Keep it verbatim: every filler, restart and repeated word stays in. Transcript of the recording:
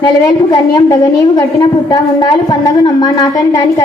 నెలవేల్పు గన్యం డగనీవు గట్టిన పుట్ట ముందాలు పందగునమ్మ నాకని దాని.